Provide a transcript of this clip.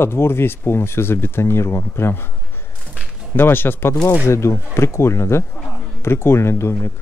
Двор весь полностью забетонирован. Прям. Давай сейчас в подвал зайду. Прикольно, да? Прикольный домик.